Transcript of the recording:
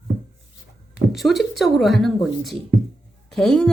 조직적으로 하는 건지 개인.